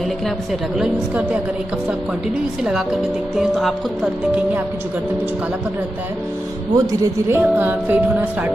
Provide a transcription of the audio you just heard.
लेकिन आप इसे रेगुलर यूज़ करते हैं, अगर एक हफ्ता आप कंटिन्यू इसे लगा करके देखते हैं तो आप खुद फ़र्क देखेंगे, आपकी जो गर्दन पे जो कालापन रहता है वो धीरे धीरे फेड होना स्टार्ट।